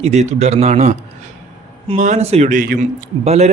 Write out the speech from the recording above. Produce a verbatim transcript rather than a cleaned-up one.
ഇതേ തുടർന്നാണ് മാനസയുടെയും ബലരാ.